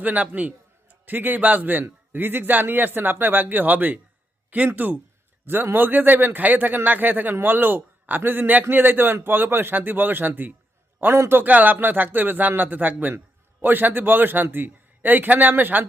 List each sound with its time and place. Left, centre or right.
0.0 s a man's voice: centre